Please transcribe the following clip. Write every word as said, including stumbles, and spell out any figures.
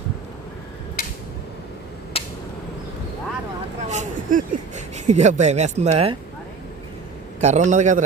ఇక భయం వేస్తుందా? కర్ర ఉన్నది కదరా.